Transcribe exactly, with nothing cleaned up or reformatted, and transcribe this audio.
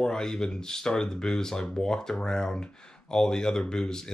Before I even started the booths, I walked around all the other booths.